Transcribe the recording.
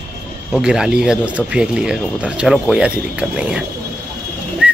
वो गिरा लिए गए दोस्तों, फेंक लिए गए कबूतर। चलो कोई ऐसी दिक्कत नहीं है।